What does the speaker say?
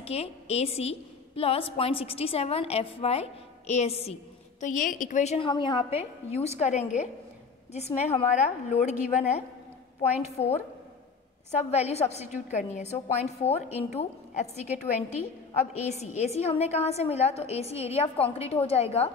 K AC plus 0.67 FY ASC। तो ये equation हम यहाँ पे यूज़ करेंगे, जिसमें हमारा लोड गिवन है 0.4, सब वैल्यू सब्सटीट्यूट करनी है। सो 0.4 इंटू FCK 20। अब AC हमने कहाँ से मिला, तो AC area of concrete हो जाएगा।